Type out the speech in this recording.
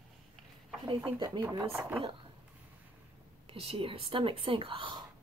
How do you think that made Rose feel? Because her stomach sank.